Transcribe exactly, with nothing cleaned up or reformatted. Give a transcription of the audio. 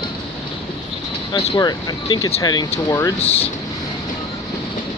That's where I think it's heading towards.